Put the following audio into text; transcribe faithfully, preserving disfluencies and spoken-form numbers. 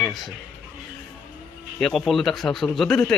আছে। এই কপল দুটাক চাওকচোন, য'তে ত'তে।